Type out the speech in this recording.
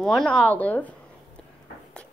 One olive.